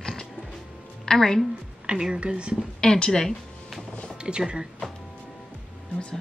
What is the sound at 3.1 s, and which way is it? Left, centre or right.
Speech, centre.